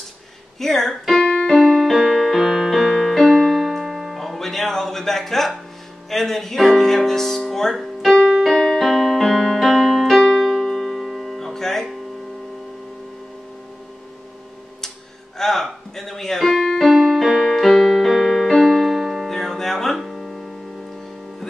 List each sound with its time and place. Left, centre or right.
0.6 s speech: centre
1.3 s music: centre
1.6 s music: centre
6.0 s speech: centre
8.3 s keyboard: centre
15.3 s keyboard: centre
18.1 s piano: centre